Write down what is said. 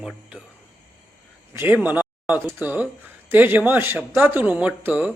उमटतं. जे मनात होतं ते जेव्हा शब्दातून उमटतं.